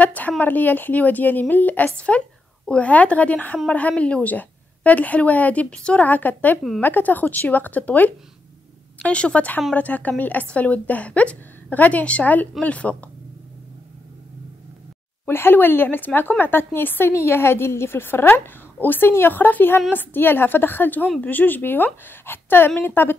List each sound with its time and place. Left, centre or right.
0.0 s a woman's voice: left
6.0 s a woman's voice: left
15.2 s a woman's voice: left
17.1 s a woman's voice: left